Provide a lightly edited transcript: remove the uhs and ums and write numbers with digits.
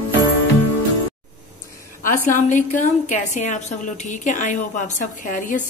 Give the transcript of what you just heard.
अस्सलाम वालेकुम, कैसे हैं आप सब लोग? ठीक है, I hope आप सब खैरियत।